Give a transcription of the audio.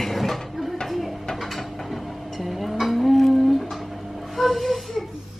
Ta-da.